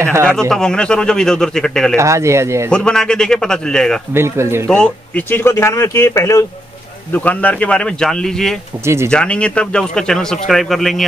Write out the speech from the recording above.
1000 तो तब होंगे ना सर, वो जब इधर उधर से इकट्ठे कर लेगा। हाँ जी, हाँ जी, हाँ जी। खुद बना के देखे पता चल जाएगा। बिल्कुल जी, बिल्कुल। तो इस चीज को ध्यान में रखिए, पहले दुकानदार के बारे में जान लीजिए। जी, जी, जी। जानेंगे तब जब उसका चैनल सब्सक्राइब कर लेंगे।